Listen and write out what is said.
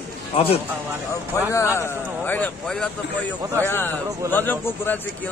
हजुर। पहिला त म यो गजबको कुरा चाहिँ के।